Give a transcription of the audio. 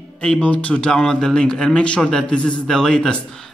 Able to download the link and make sure that this is the latest.